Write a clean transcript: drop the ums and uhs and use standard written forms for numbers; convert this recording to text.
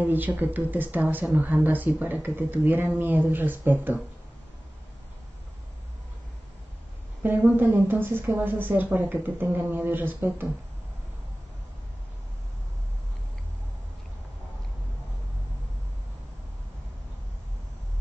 Dicho que tú te estabas enojando así para que te tuvieran miedo y respeto. Pregúntale entonces qué vas a hacer para que te tengan miedo y respeto.